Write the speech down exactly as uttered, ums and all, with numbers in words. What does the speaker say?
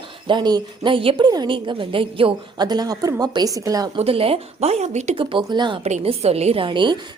ராணி, நான் எப்படி ராணி இங்க வந்தேன்? யோ, அதெல்லாம் அப்புறமா பேசிக்கலாம், முதல்ல வாயா வீட்டுக்கு போகலாம் அப்படின்னு சொல்லி ராணி.